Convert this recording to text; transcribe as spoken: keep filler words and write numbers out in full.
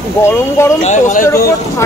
গরম গরম টোস্টের উপর।